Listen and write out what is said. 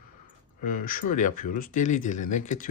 Şöyle yapıyoruz. Deli deline getiriyoruz.